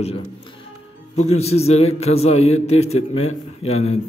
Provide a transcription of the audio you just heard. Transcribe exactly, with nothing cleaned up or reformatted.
Hoca. Bugün sizlere kazayı defetme, yani